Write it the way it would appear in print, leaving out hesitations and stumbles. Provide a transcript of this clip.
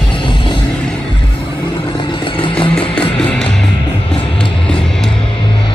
(no speech)